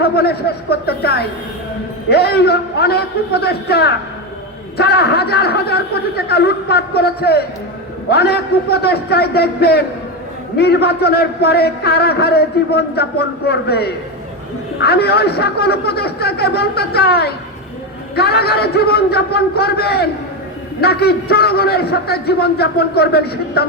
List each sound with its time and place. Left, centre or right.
0.0 s a man's voice: left